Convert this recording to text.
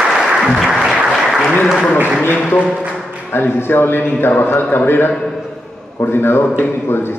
Y mi reconocimiento al licenciado Lenin Carvajal Cabrera, coordinador técnico del